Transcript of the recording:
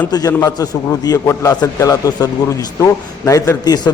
जन्माचं सुकृती एकवटला असेल त्याला तो सद्गुरू दिसतो, नाहीतर ते.